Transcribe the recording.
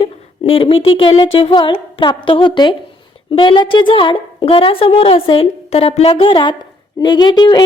निर्मिती केल्याचे फळ प्राप्त होते. बेलाचे झाड घरासमोर असेल तर आपल्या घरात निगेटिव्ह.